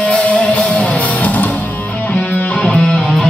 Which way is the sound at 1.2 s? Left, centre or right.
Left.